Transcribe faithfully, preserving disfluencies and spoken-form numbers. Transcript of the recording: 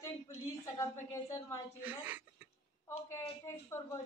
Please subscribe my channel. Okay, thanks for watching.